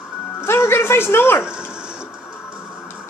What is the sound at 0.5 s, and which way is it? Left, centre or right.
Speech, left.